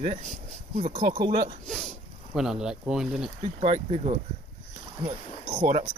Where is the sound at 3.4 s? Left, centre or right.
Right.